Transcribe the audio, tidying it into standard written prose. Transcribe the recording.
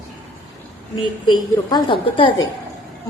మీకు 1000 రూపాయలు తగ్గుతుంది.